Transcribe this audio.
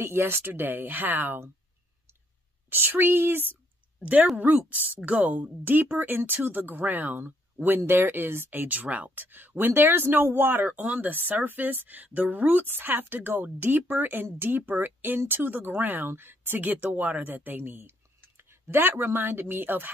Yesterday, how trees, their roots go deeper into the ground when there is a drought. When there's no water on the surface, the roots have to go deeper and deeper into the ground to get the water that they need. That reminded me of